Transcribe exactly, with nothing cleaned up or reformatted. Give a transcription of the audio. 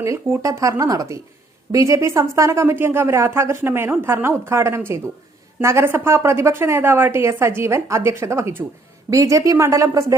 മുന്നിൽ കൂട്ടധർണ നടത്തി. B J P സംസ്ഥാന കമ്മിറ്റി അംഗം രാധാകൃഷ്ണ മേനോൻ ധർണ ഉദ്ഘാടനം ചെയ്തു. നഗരസഭാ പ്രതിപക്ഷ നേതാവ് ടി എസ് സജീവൻ അധ്യക്ഷത വഹിച്ചു. B J P മണ്ഡലം പ്രസിഡന്റ്.